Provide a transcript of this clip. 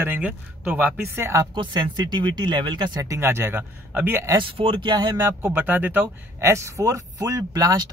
करेंगे तो वापस से आपको सेंसिटिविटी लेवल का सेटिंग आ जाएगा। अब ये S4 क्या है मैं आपको बता देता हूँ। S4 full blast.